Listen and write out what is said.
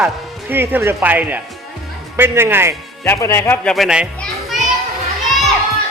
ที่ที่เราจะไปเนี่ย เป็นยังไง อยากไปไหนครับ อยากไปไหน อยากไปกรุงเทพ